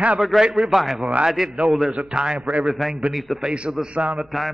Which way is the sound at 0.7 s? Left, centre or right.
Centre.